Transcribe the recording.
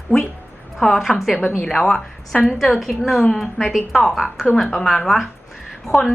อุ๊ย พอทำเสียงแบบนี้แล้วอ่ะ ฉันเจอคลิปหนึ่งใน TikTok อ่ะ คือเหมือนประมาณว่า คน